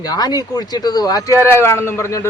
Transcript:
ഞാൻ ഈ കുഴിച്ചിട്ടത് വാറ്റുകാരാണെന്നും പറഞ്ഞുകൊണ്ട്.